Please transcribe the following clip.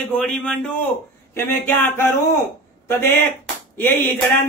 घोड़ी मंडू कि मैं क्या करूं? तो देख, ये हिजड़ा।